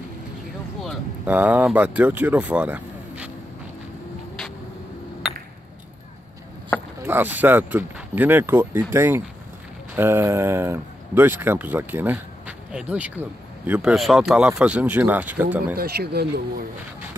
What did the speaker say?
Tirou fora. Ah, bateu, tirou fora. Tá certo, Guineco. E tem dois campos aqui, né? É, dois campos. E o pessoal tá lá fazendo ginástica também. Tá chegando agora.